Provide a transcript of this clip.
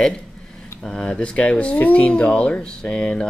This guy was $15, and